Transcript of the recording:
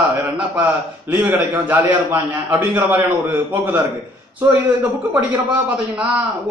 வேற என்ன இப்போ லீவு கிடைக்கும், ஜாலியாக இருப்பாங்க அப்படிங்கிற மாதிரியான ஒரு போக்கு தான் இருக்குது. ஸோ இந்த புக்கு படிக்கிறப்ப பார்த்தீங்கன்னா